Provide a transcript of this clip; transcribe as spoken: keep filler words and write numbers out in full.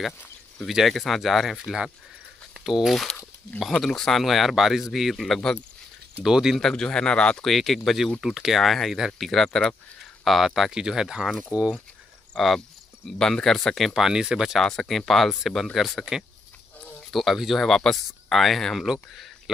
विजय के साथ जा रहे हैं फ़िलहाल। तो बहुत नुकसान हुआ यार, बारिश भी लगभग दो दिन तक जो है ना रात को एक एक बजे उठ उठ के आए हैं इधर टिकरा तरफ, ताकि जो है धान को आ, बंद कर सकें, पानी से बचा सकें, पाल से बंद कर सकें। तो अभी जो है वापस आए हैं हम लोग।